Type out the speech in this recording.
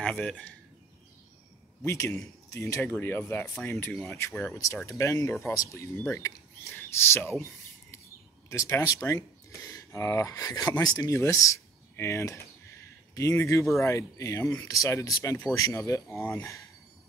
Have it weaken the integrity of that frame too much where it would start to bend or possibly even break. So this past spring, I got my stimulus, and being the goober I am, decided to spend a portion of it on